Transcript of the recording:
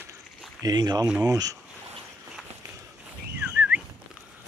Venga, vámonos.